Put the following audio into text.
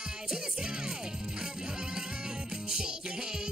To the sky! Up high. Shake your hand.